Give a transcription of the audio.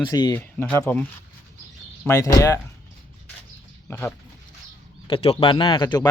4นะครับผม ไมล์แท้ นะครับ กระจกบานหน้ากระจกบาน